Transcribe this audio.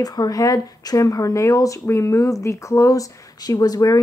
Her head, trim her nails, remove the clothes she was wearing.